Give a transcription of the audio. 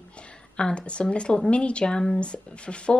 And some little mini jams for